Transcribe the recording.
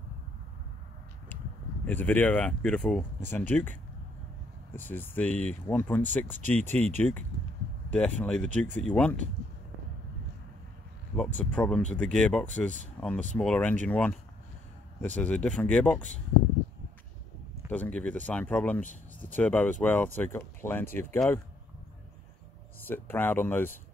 Here's a video of our beautiful Nissan Juke. This is the 1.6 GT Juke. Definitely the Juke that you want. Lots of problems with the gearboxes on the smaller engine one. This is a different gearbox. Doesn't give you the same problems. It's the turbo as well, so you've got plenty of go. Sit proud on those.